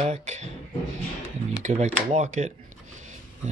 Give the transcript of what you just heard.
Back, and you go back to lock it.